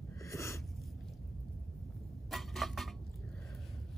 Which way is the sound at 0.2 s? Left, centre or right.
Centre.